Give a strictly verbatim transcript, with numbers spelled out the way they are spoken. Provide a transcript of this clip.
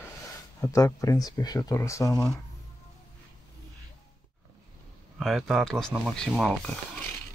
А так, в принципе, все то же самое. А это атлас на максималках.